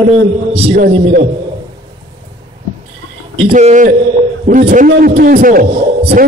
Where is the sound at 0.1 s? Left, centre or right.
Right.